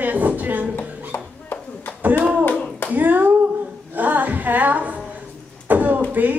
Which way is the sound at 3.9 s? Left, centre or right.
Right.